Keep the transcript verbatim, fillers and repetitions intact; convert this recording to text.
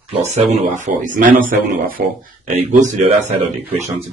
plus seven over four. It's minus seven over four. Then it goes to the other side of the equation to